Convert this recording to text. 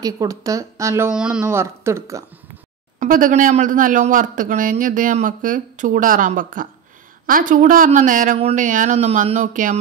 കൊടുത്ത് നല്ലോണം ഒന്ന് വറുത്തെടുക്കുക. അപ്പോൾ ഇതൊക്കെ നമ്മളത് നല്ലോണം വറുത്തിക്കണ. ഇനി ഇത് നമുക്ക് ചൂടാറാൻ വെക്കാം. ആ ചൂടാറുന്ന നേരം കൊണ്ട് ഞാനൊന്ന് വന്ന് നോക്കി.